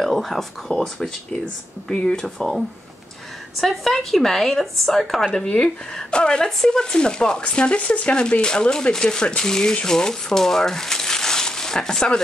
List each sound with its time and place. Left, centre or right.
0.0 s speech: centre
3.6 s speech: centre
5.3 s speech: left